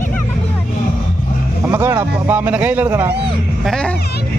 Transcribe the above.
അമ്മക്ക് വേണം പാമ്പിനെ കയ്യിലെടുക്കണ. ഏ?